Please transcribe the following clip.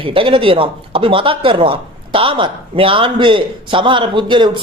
හිටගෙන තියෙනවා. අපි මතක් කරනවා තාමත් මේ ආණ්ඩුවේ සමහර පුද්ගලයෝ.